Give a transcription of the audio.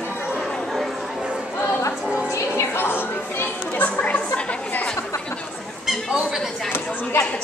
Over the diagonal. You got the.